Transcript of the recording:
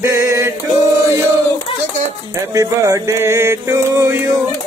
To you. Happy birthday to you.